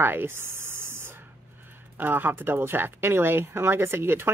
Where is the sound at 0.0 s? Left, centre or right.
Right.